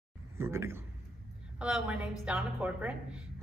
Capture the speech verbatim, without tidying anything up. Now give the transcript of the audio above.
We're good to go. Hello, my name's Donna Corcoran.